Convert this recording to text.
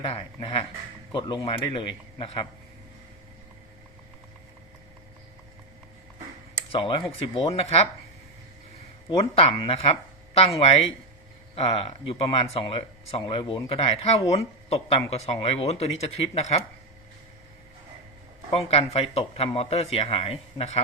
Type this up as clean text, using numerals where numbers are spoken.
ได้นะฮะ กดลงมาได้เลยนะครับ 260 โวลต์นะครับ โวลต์ต่ำนะครับ ตั้งไว้ อยู่ประมาณ 200 โวลต์ก็ได้ ถ้าโวลต์ตกต่ำกว่า 200 โวลต์ตัวนี้จะทริปนะครับ ป้องกันไฟตกทำมอเตอร์เสียหายนะครับ